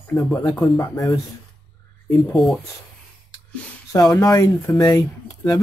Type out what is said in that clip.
No, but they're coming back now as imports. So annoying for me. They're